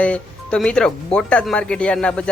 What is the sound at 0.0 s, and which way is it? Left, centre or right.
Speech, centre.